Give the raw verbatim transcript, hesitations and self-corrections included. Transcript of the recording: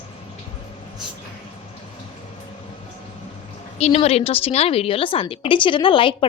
இன்னும் ஒரு இன்ட்ரெஸ்டிங்கான வீடியோவில் சந்திப்போம். பிடிச்சிருந்தால் லைக்.